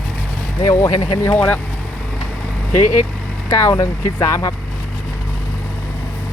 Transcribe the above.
นี่โอเห็นยี่ห้อแล้ว KX 91-3ครับ